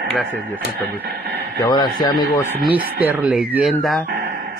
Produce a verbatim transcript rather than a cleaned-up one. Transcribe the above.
Gracias, Diosito. Y ahora sí, amigos, mister Leyenda.